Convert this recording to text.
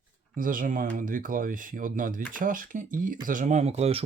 Зажимаємо дві клавіші, одна-дві чашки і зажимаємо клавішу.